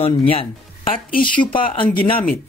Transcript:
Yan. At issue pa ang ginamit.